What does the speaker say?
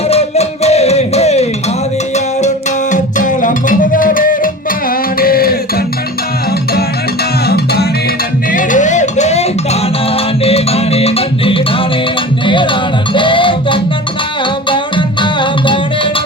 ஆதி அருணாச்சலம் அமுத பெருமானே. தன்னண்ணாம் தானண்ணாம் தானே நன்னே தானானே நானே நன்னே நானே நன்னே நானே. தன்னண்ணாம் தானண்ணாம் தானே.